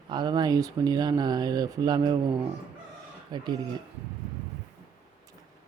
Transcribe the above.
அதை தான் யூஸ் பண்ணி தான் நான் இதை ஃபுல்லாமே கட்டியிருக்கேன்.